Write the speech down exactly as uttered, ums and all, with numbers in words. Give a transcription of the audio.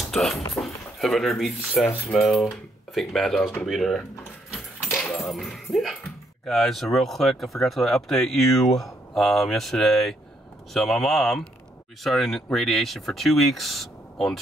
Stuff. Over there, meet Sasmo. I think Mad Dog's gonna be there. But um, yeah. Guys, so real quick, I forgot to update you um, yesterday. So my mom, we started radiation for two weeks on